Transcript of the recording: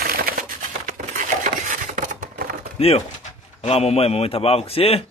Nil, olha lá a mamãe. Mamãe tá brava com você?